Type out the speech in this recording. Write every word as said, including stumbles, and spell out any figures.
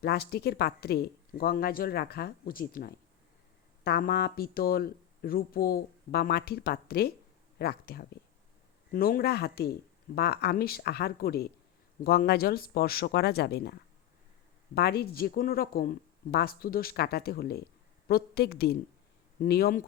প্লাস্টিকের পাত্রে গঙ্গাজল রাখা উচিত নয়। তামা, পিতল, রূপো বা মাটির পাত্রে রাখতে হবে। নোংরা হাতে বা আমিষ আহার করে গঙ্গাজল স্পর্শ করা যাবে না। বাড়ির যে কোনো রকম বাস্তুদোষ কাটাতে হলে প্রত্যেক দিন নিয়ম।